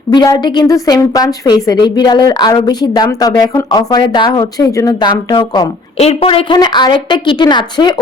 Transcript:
বিড়ালটি কিন্তু semi punch ফেসের। এই বিড়ালের আরো বেশি দাম, তবে এখন অফারে দেওয়া হচ্ছে, এই জন্য দামটাও কম। এরপর এখানে আরেকটা কিটেন আছে।